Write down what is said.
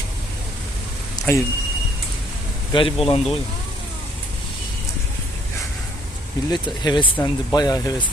Hayır. Garip olan da o ya. Millet heveslendi, bayağı heveslendi.